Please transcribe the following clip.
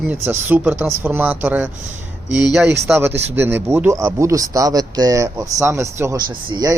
Це супертрансформатори. І я їх ставити сюди не буду, а буду ставити от саме з цього шасі. Я